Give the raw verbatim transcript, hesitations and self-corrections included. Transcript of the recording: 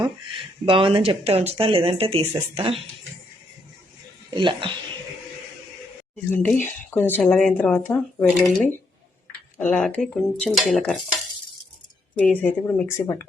బాగుందని చెప్తే ఉంచుతా, లేదంటే తీసేస్తా. ఇలా ఇదిగోండి, కొంచెం చల్లగా అయిన తర్వాత వెల్లుల్లి, అలాగే కొంచెం జీలకర్ర వేసి అయితే ఇప్పుడు మిక్సీ పట్టుకో.